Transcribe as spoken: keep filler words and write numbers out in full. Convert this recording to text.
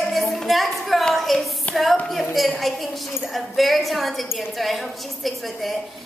This next girl is so gifted. I think she's a very talented dancer. I hope she sticks with it.